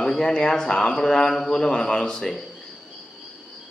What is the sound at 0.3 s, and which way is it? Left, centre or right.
A man's voice, centre.